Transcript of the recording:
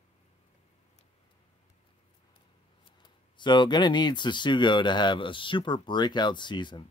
So, going to need Tsutsugo to have a super breakout season.